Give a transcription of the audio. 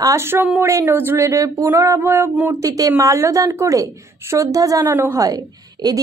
আশ্রম মোড়ে নজরুলের পুনরাবয়ব মূর্তিতে মাল্যদান করে শ্রদ্ধা জানানো হয়। এদিন।